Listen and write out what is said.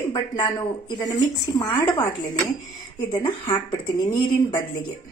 But ನಾನು ಇದನ್ನು mixie ಮಾಡುವಾಗಲೇ ಇದನ್ನು ಹಾಕ್ಬಿಡ್ತೀನಿ ನೀರಿನ ಬದಲಿಗೆ.